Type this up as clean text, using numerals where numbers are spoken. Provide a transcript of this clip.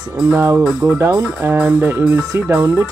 Now go down and you will see download.